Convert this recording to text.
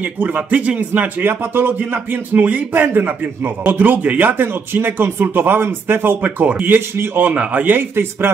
Kurwa, tydzień znacie, ja patologię napiętnuję i będę napiętnował. Po drugie, ja ten odcinek konsultowałem z TVP Core. I jeśli ona, a jej w tej sprawie